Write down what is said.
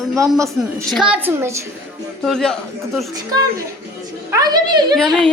Lambasını şey. Çıkartın be. Dur ya dur. Çıkar bir. Aa, yanıyor yanıyor. Yanıyor.